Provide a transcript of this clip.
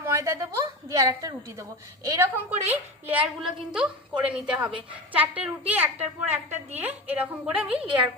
ময়দা দেবো, দিয়ে আর একটা রুটি দেবো। এইরকম করেই লেয়ারগুলো কিন্তু করে নিতে হবে। চারটে রুটি একটার পর একটা দিয়ে এরকম করে আমি লেয়ার।